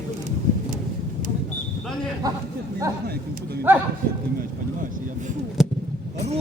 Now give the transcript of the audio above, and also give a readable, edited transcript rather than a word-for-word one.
Чесно, я не знаю, яким чудом він пройшов той м'яч, понимаешь, я, блядь.